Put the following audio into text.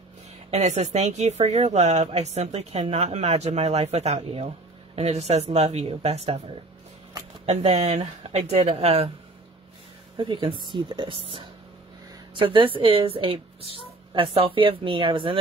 And it says, thank you for your love. I simply cannot imagine my life without you. And it just says, love you, best ever. And then I did a, I hope you can see this. So this is a selfie of me. I was in the